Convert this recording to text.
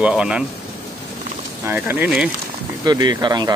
Dua onan. Nah, ikan ini itu di karang.